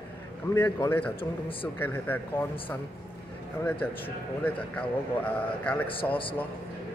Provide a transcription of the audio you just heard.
咁呢一個咧就中東燒雞咧，比較乾身，咁咧就全部咧就較嗰個garlic sauce 咯。